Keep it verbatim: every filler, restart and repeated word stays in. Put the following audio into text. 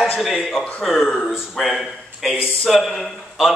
Tragedy occurs when a sudden